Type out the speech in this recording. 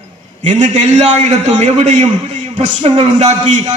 എന്നിട്ട് എല്ലായിടത്തും എവിടെയും പ്രശ്നങ്ങൾ ഉണ്ടാക്കി.